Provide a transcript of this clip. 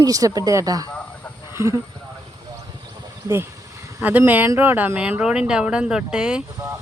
എനിക്കിഷ്ടപ്പെട്ടു കേട്ടാ. ദേ അത് മെയിൻ റോഡാണ്. മെയിൻ റോഡിന്റെ അവിടം തൊട്ടേ.